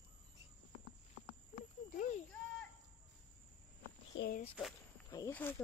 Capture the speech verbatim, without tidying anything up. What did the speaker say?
What are you doing? Okay, let's go. I guess I go.